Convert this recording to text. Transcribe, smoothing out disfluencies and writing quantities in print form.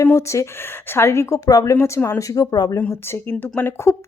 হচ্ছে, শারীরিকও প্রবলেম হচ্ছে, মানসিকও প্রবলেম হচ্ছে, কিন্তু মানে খুব।